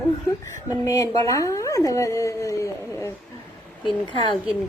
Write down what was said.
มันแม่นบ่ล่ะ แต่ว่ากินข้าวกิน